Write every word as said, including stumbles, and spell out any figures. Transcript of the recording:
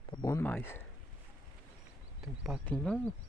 Tá bom demais. Tem um patinho lá.